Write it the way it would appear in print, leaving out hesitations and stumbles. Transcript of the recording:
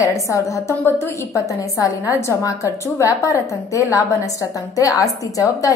2019-20ನೇ ಸಾಲಿನ ಜಮಾ ಖರ್ಚು, ವ್ಯಾಪಾರ ತಂತೆ, ಲಾಭ ನಷ್ಟ ತಂತೆ, ಆಸ್ತಿ ಜವಾಬ್ದಾರಿ.